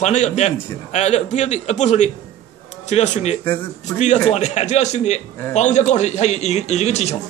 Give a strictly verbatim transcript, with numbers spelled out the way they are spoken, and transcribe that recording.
反正要哎哎，不要的，不是的，就要训练，但是比较装的，就要训练。完我再告诉你，还有一个一个技巧。